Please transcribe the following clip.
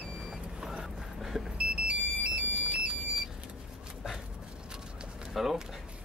Hallo?